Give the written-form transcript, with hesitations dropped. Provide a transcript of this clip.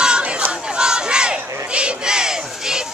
We want the ball. Hey, defense, defense.